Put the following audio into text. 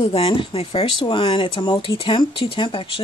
Glue gun, my first one. It's a multi-temp, two-temp actually.